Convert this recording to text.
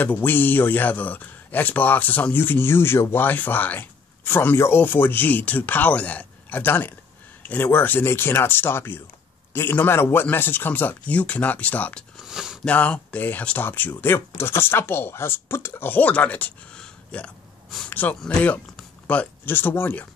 Have a Wii or you have a Xbox or something, you can use your Wi-Fi from your ALL4G to power that. I've done it, and it works, and they cannot stop you. No matter what message comes up, you cannot be stopped. Now they have stopped you. The Gestapo has put a hold on it. Yeah. So there you go. But just to warn you.